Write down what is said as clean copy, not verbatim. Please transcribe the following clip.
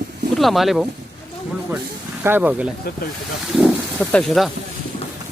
कुठला माल आहे भाऊ? काय भाव गेला? 2710.